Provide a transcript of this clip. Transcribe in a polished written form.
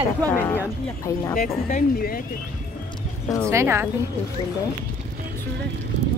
Alikuwa ameniambia Pineapple. Next time niweke. So Tunaenda wapi? Shule. Shule.